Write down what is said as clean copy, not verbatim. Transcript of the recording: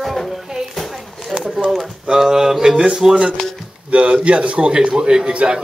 That's a blower. And this one, the squirrel cage, exactly.